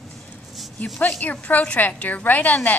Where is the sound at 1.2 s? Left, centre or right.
Left.